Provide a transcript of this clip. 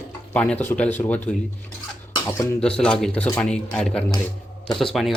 पाणी आता सुटायला सुरुवात होईल. आपण जसं लागेल तसं पाणी ॲड करणार आहे, तसंच पाणी.